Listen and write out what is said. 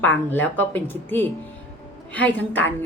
ปังแล้วก็เป็นคลิปที่ ให้ทั้งการ